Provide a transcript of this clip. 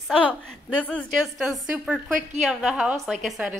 So this is just a super quickie of the house. Like I said,